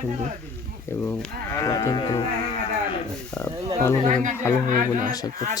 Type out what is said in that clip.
সুন্দর এবং অত্যন্ত ফলন ভালো হবে বলে আশা করছি।